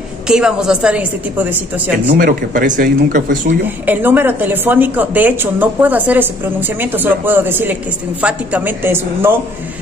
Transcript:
Que íbamos a estar en este tipo de situaciones. ¿El número que aparece ahí nunca fue suyo? El número telefónico, de hecho, no puedo hacer ese pronunciamiento, solo puedo decirle que enfáticamente es un no.